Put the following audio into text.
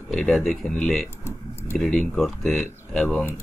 এটা দেখে নিলে গ্রেডিং করতে এবং